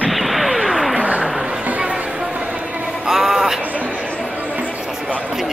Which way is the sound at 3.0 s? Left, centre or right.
Centre.